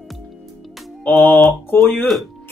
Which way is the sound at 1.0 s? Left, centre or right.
Left.